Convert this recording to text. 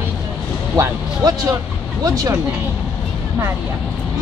Well, what's your name? Maria.